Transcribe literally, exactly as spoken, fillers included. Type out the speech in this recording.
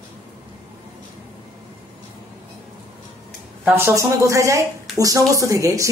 তাপ সবসময় কোথায় যায়? উষ্ণ বস্তু থেকে।